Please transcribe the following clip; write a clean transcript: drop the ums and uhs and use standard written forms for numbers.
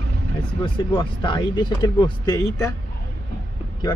Mas se você gostar aí, deixa aquele gostei aí, tá? Que eu